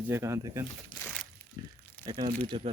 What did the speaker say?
যে এখানে দেখেন, এখানে দুইটা।